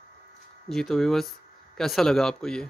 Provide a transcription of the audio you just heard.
जी तो व्यूअर्स, कैसा लगा आपको ये?